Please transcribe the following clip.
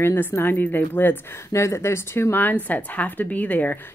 In this 90-day blitz, know that those two mindsets have to be there.